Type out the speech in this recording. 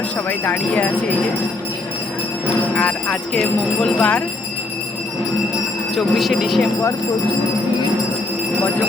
সবাই দাঁড়িয়ে আছে এই যে। আর আজকে মঙ্গলবার 24শে ডিসেম্বর, প্রচুর ভিড়। বজরং।